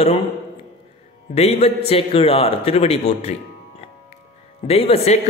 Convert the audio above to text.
வரும் தெய்வச் சேக்கிழார் திருவடி போற்றி. தெய்வ.